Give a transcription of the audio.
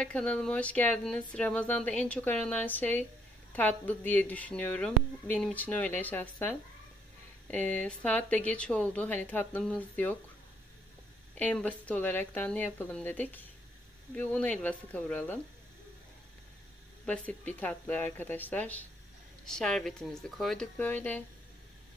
Kanalıma hoş geldiniz. Ramazan'da en çok aranan şey tatlı diye düşünüyorum. Benim için öyle şahsen. Saat de geç oldu. Hani tatlımız yok. En basit olaraktan ne yapalım dedik. Bir un helvası kavuralım. Basit bir tatlı arkadaşlar. Şerbetimizi koyduk böyle.